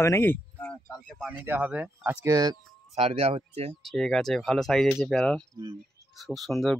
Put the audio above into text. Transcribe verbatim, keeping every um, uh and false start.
হবে নাকি? হ্যাঁ, কালকে পানি দেওয়া হবে, আজকে সার দেওয়া হচ্ছে। ঠিক আছে, ভালো সাইজ হয়েছে পেয়ারার, হুম। খুব সুন্দর।